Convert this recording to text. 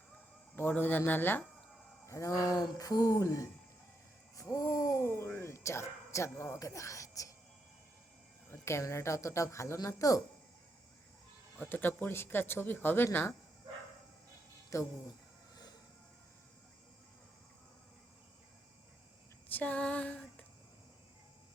বড় জানালা, একদম ফুল ফুল চাঁদ, চাঁদ বাবাকে দেখা যাচ্ছে। আমার ক্যামেরাটা অতটা ভালো না তো, অতটা পরিষ্কার ছবি হবে না, তবু চাঁদ।